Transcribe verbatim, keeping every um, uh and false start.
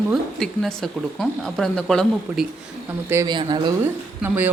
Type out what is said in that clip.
திக்னஸை கொடுக்கும். அப்புறம் இந்த குழம்பு பொடி நம்ம தேவையான அளவு நம்ம.